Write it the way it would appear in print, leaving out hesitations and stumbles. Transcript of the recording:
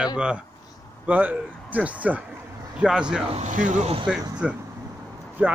But just to jazz it up, a few little bits to jazz.